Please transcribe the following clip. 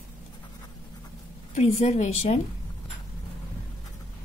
Preservation.